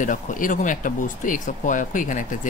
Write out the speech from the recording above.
অক্ষ, এরকম একটা বস্তু, এক্স অক্ষ ওয়াই অক্ষ, এখানে একটা জেড।